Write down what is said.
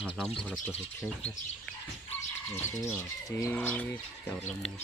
Hlob Npog los pw hauv tsheb thiab. Es peb sib caum los mus.